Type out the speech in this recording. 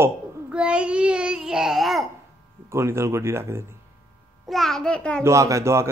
کوئی نہیں، تینوں گڈی لے کے دینی۔ دعا کر، دعا کر۔